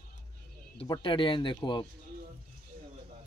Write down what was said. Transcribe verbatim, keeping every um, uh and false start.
दुपट्टे डिजाइन देखो आप।